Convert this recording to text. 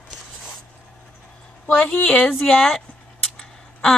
what he is yet.